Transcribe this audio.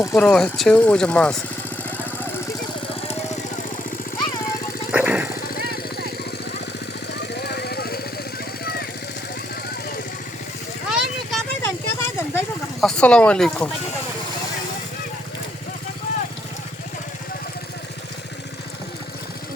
উপরে হচ্ছে ওই যে মাছ। আসসালামু আলাইকুম।